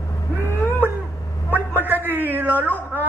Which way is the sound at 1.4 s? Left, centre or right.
Right.